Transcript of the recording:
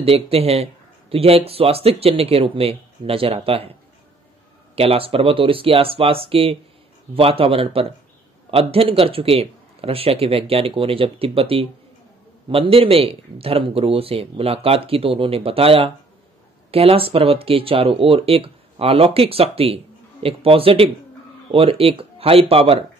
देखते हैं तो यह एक स्वास्तिक चिन्ह के रूप में नजर आता है। कैलाश पर्वत और इसके आसपास के वातावरण पर अध्ययन कर चुके रशिया के वैज्ञानिकों ने जब तिब्बती मंदिर में धर्म गुरुओं से मुलाकात की तो उन्होंने बताया, कैलाश पर्वत के चारों ओर एक अलौकिक शक्ति, एक पॉजिटिव और एक हाई पावर।